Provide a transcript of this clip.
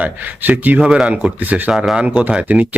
সে কিভাবে রান করতেছে, তার রান কোথায়, তিনি।